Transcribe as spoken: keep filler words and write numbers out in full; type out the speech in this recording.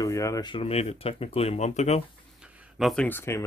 Yet. I should have made it technically a month ago. Nothing's came